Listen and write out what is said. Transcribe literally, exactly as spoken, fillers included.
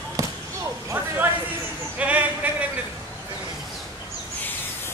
Hey, hey, good, good, good, good.